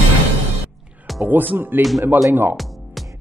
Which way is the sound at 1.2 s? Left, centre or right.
Right.